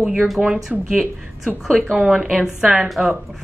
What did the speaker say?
You're going to get to click on and sign up.